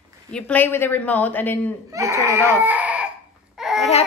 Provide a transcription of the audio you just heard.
You play with the remote and then you turn it off. What happened?